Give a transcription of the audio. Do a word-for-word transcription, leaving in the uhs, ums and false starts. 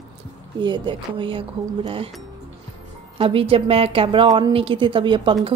ये देखो भैया घूम रहा है। अभी जब मैं कैमरा ऑन नहीं की थी तब ये पंख।